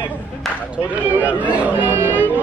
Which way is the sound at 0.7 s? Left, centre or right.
Centre.